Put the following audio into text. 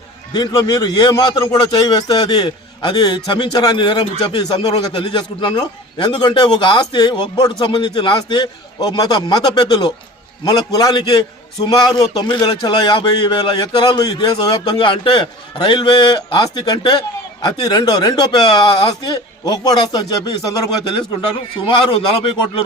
దీంట్లో మీరు ఏ మాత్రం కూడా చేయి వేస్తే అది క్షమించరాని నేరం చెప్పి ఈ సందర్భంగా తెలియజేసుకుంటున్నాను. ఎందుకంటే ఒక ఆస్తి, వక్ఫ్ బోర్డుకు సంబంధించిన ఆస్తి, మత పెద్దలు మన కులానికి సుమారు 9,50,000 ఎకరాలు ఈ దేశవ్యాప్తంగా, అంటే రైల్వే ఆస్తి కంటే అతి రెండో ఆస్తి వక్ఫ్ బోర్డు ఆస్తి అని చెప్పి ఈ సందర్భంగా తెలియజేసుకుంటాను. సుమారు 40 కోట్ల.